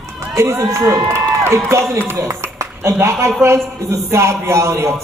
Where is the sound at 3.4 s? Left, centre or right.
Right.